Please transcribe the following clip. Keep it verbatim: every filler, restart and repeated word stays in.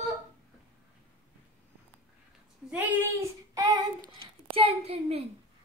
Ladies and gentlemen.